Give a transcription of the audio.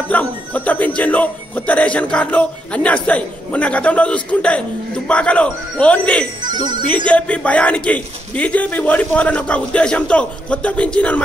మాత్రం కొత్త పింఛన్లు, కొత్త రేషన్ కార్డులు అన్నీ వస్తాయి. మొన్న గతంలో చూసుకుంటే దుబ్బాకలో ఓన్లీ బీజేపీ భయానికి బీజేపీ ఓడిపోవాలని ఒక ఉద్దేశంతో కొత్త పింఛన్లు.